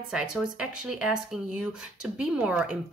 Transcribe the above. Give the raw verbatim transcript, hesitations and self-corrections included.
Side. So it's actually asking you to be more